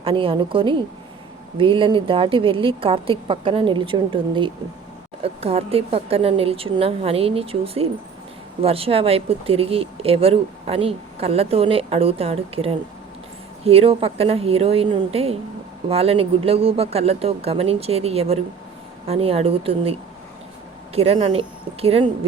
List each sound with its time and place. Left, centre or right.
0.0 s speech: right